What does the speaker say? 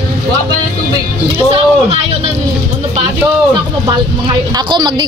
Kuha pa ng tubig. Hindi na sa ako mangayo ng ano pa. Di na sa ako mangayo. Ako magdi.